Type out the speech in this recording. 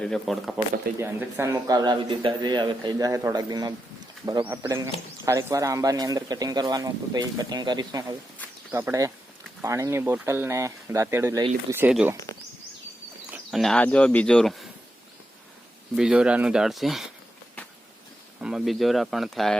ફોડકા ફોડકા થઈ ગયા. ઇન્જેક્શન મુકાવડાવી દીધા છે, હવે થઈ જશે થોડાક દીમાં બરોબર. આપણે ખારેક વાર આંબાની અંદર કટિંગ કરવાનું હતું, તો એ કટિંગ કરીશું હવે. તો આપણે પાણીની બોટલને દાંતેડું લઈ લીધું છે જો. અને આ જો બીજોરું, બીજોરાનું ઝાડ છે. આમાં બીજોરા પણ થાય.